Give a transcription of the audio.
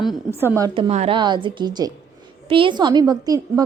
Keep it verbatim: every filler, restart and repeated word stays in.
समर्थ महाराज की जय. प्रिय स्वामी भक्ती.